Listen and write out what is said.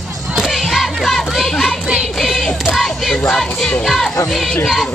The rival school. I'm cheering for the